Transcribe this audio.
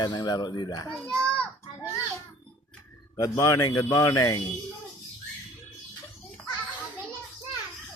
Yan ang laro nila. Good morning, good morning.